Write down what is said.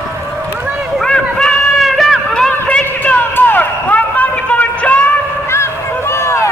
We're fed up! We won't take it no more! Want money for jobs? Not for war!